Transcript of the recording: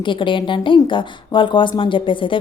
ఇంక ఇక్కడ ఏంటంటే ఇంకా వాళ్ళ కోసం అని చెప్పేసి అయితే.